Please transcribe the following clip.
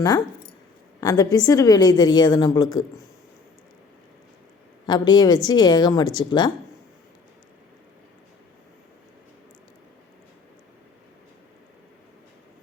அந்த பிசிறு வெளியே தெரியாது நம்மளுக்கு. அப்படியே வச்சு ஏகம் அடிச்சுக்கலாம்.